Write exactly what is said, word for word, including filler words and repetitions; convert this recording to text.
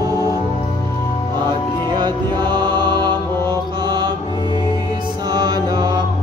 At iadya mo kami sa